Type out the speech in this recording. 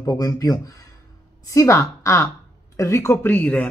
Poco in più. Si va a ricoprire.